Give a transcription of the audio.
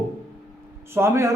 ಸ್ವಾಮಿ.